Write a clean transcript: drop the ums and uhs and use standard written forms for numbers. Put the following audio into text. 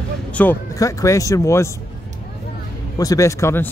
So the quick question was, what's the best currency?